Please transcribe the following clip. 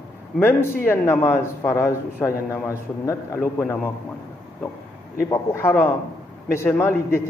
Mem si enn namaz faraz ouswa enn namaz sunnat, alor pou ena mankman. Donk, li pa pou haram, me selman li